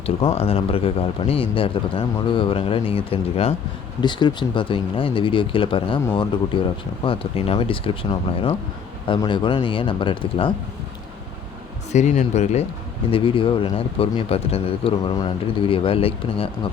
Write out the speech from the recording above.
கொடுத்துருக்கோம். அந்த நம்பருக்கு கால் பண்ணி இந்த இடத்த பார்த்தீங்கன்னா முழு விவரங்களை நீங்கள் தெரிஞ்சுக்கலாம். டிஸ்கிரிப்ஷன் பார்த்தீங்கன்னா இந்த வீடியோ கீழே பாருங்கள், மோர்ன்று குட்டி ஒரு ஆப்ஷன் இருக்கும். அது தொட்டிங்கனாவே டிஸ்கிரிப்ஷன் ஓப்பன் ஆயிரும். அது மூலியம் கூட நீங்கள் நம்பர் எடுத்துக்கலாம். சரி நண்பர்களே, இந்த வீடியோவை இவ்வளோ நேரம் பொறுமையாக பார்த்துட்டு இருந்ததுக்கு ரொம்ப ரொம்ப நன்றி. இந்த வீடியோவை லைக் பண்ணுங்கள். உங்கள்